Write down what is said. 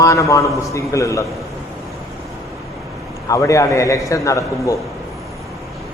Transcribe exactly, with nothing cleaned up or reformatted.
ശതമാനമാണ് മുസ്ലിങ്ങളുള്ളത്. അവിടെയാണ് എലക്ഷൻ നടക്കുമ്പോൾ.